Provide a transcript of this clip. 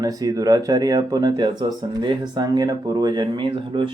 मनसी दुराचारी आपण त्याचा संदेह सांगेन. पूर्वजन्मी झालो.